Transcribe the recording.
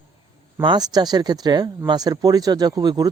মাছ চাষের ক্ষেত্রে মাছের পরিচর্যা খুবই গুরুত্ব।